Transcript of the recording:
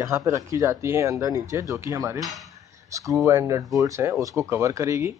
यहाँ पे रखी जाती है अंदर नीचे, जो कि हमारे screw and nut bolts हैं उसको कवर करेगी।